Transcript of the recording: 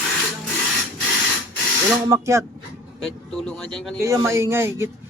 Walang umakyat. Kahit tulong nga dyan kanina. Kaya maingay.